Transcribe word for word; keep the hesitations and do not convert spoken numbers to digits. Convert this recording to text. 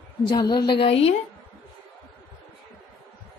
झालर लगाई है।